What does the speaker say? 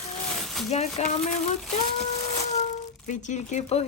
Яка милота! Ви тільки погляньте.